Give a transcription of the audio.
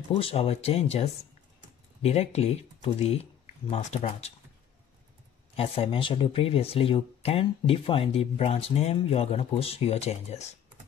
Push our changes directly to the master branch. As I mentioned you previously, you can define the branch name you are going to push your changes.